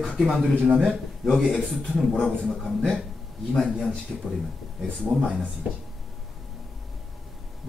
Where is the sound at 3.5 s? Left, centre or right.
Centre.